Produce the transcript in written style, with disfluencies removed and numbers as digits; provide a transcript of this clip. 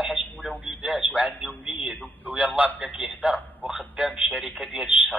حيت مولا وليدات وعندي وليد ويلا بدا كيهضر وخدام في شركة ديال الشراب.